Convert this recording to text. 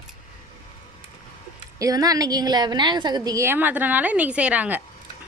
இது வந்து அன்னைக்கு எங்களை விநாயகர் சதுர்த்திக்கு ஏமாத்துறனால இன்றைக்கி செய்கிறாங்க.